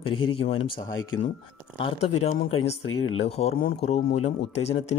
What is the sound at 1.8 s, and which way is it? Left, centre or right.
Speech, left.